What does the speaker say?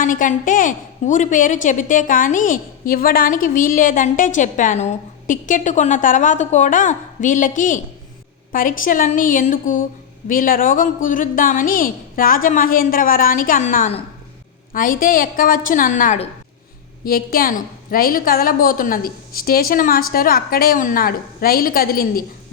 దానికంటే ఊరి పేరు చెబితే కాని ఇవ్వడానికి వీల్లేదంటే చెప్పాను. టిక్కెట్టు కొన్న తర్వాత కూడా వీళ్ళకి పరీక్షలన్నీ ఎందుకు? వీళ్ళ రోగం కుదురుద్దామని రాజమహేంద్రవరానికి అన్నాను. అయితే ఎక్కవచ్చునన్నాడు. ఎక్కాను. రైలు కదలబోతున్నది. స్టేషను మాస్టరు అక్కడే ఉన్నాడు. రైలు కదిలింది.